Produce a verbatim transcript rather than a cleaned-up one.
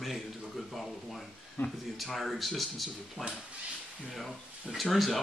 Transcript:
Made into a good bottle of wine for the entire existence of the plant, you know. And it turns out.